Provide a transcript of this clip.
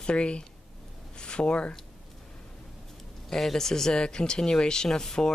3, 4. Okay, this is a continuation of 4.